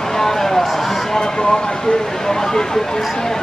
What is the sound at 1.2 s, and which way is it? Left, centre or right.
Speech, left.